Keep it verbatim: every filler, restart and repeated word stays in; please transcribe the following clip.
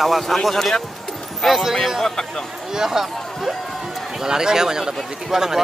Awas, angko satu. Lihat sama yang botak dong. Iya. Semoga laris ya, banyak dapat rezeki. Bang, ada.